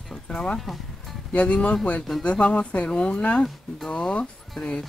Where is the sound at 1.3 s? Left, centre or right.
Left.